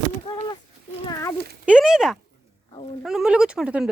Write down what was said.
ఇది నీదా? నువ్వు ముళ్ళు గుచ్చుకుంటుండు.